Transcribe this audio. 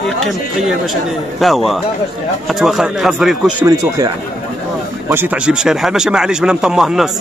Yeqqim التغيير bac ad. Awa. Qa teẓrid kulci min itewqiɛen. Wa c-iteɛjib ca lḥal, maca maɛlic, bnadem ṭṭemmaɛ nnes.